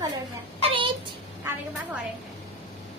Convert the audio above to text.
Colour है orange, Kavya के पास orange है।